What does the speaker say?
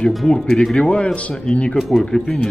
Бур перегревается, и никакое крепление.